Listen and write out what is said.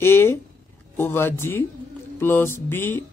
A over D plus B.